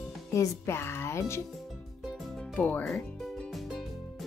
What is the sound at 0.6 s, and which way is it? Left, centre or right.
Speech, left.